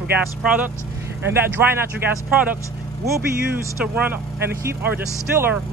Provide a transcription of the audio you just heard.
Gas product, and that dry natural gas product will be used to run and heat our distiller.